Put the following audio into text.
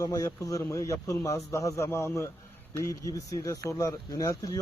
Yapılır mı, yapılmaz, daha zamanı değil gibisiyle sorular yöneltiliyor.